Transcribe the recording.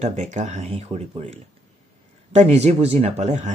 এটা বেকা হাঁহি সৰি পৰিল। তাই নিজে বুজি নাপালে।